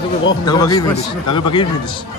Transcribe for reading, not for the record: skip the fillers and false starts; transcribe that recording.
Darüber reden wir nicht. Darüber reden wir nicht.